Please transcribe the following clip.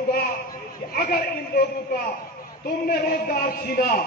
कि अगर इन लोगों का तुमने रोजगार छीना।